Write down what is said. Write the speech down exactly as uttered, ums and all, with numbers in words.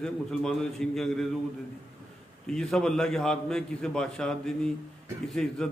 मुसलमानों ने छीन के अंग्रेज़ों को दे दी। तो ये सब अल्लाह के हाथ में, किसे बादशाहत देनी, किसे इज़्ज़त।